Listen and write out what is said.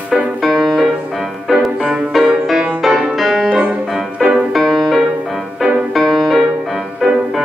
(no speech)